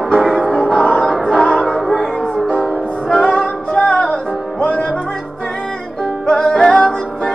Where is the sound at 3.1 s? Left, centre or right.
Left.